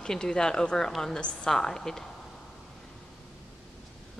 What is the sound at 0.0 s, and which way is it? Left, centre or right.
A woman's voice, centre.